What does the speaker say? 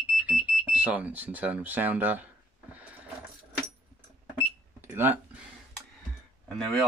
Silence internal sounder. Do that. And there we are.